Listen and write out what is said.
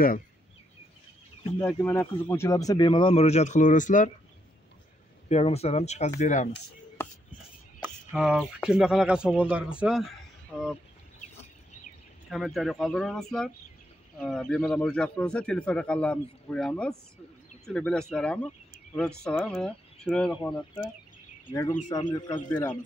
Kimdaki mana qiziquvchilar bo'lsa, bemalol murojaat qilaverasizlar. Biogumuslarni ham chiqarib beramiz. Kimda qanaqa savollar bo'lsa, kommentariy qoldiraverasizlar. Bemalol murojaat qilsa, telefon raqamlarimizni qo'yamiz. Ko'pchilik bilasizlar hamma. Murojaat qilsalar, mana chiroyli holatda biogumuslarni yetkazib beramiz.